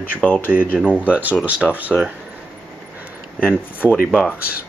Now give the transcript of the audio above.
Voltage and all that sort of stuff. So, and 40 bucks,